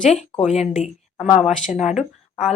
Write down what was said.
కోయండి. అమావాస్య నాడు.